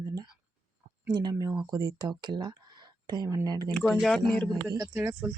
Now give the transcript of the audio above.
ಅದನ್ನು ಇನ್ನು ಮೇವು ಹಾಕೋದಿತ್ತು ಅವಕ್ಕೆಲ್ಲ. ಟೈಮ್ 12 ಗಂಟೆ. ಗೊಂಜಾಳಕ್ಕೆ ನೀರು ಬಿಡ್ಬೇಕಂತೇಳಿ ಫುಲ್.